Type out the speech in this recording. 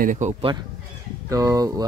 देखो ऊपर तो।